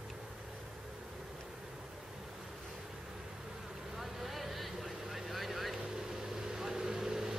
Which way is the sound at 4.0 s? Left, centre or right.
Centre.